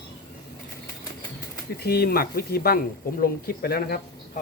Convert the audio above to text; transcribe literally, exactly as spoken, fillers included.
วิธีหมักวิธีบั้งผมลงคลิปไปแล้วนะครับ